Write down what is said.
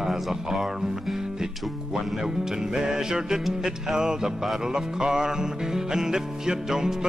Has a horn. They took one out and measured it, it held a barrel of corn. And if you don't